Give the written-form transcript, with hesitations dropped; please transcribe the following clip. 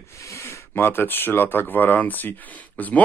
Ma te 3 lata gwarancji.